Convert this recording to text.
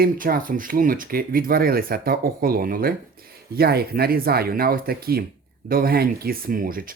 Тим часом шлуночки відварилися та охолонули. Я їх нарізаю на ось такі довгенькі смужечки.